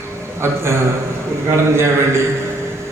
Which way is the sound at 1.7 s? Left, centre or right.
Right.